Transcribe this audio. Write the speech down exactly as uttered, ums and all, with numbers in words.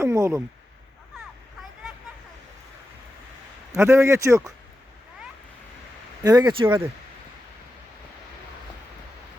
Mu oğlum? Kaydıraktan kayıyor. Hadi eve geç yok. Eve geçiyor hadi.